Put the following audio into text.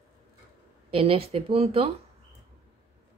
En este punto.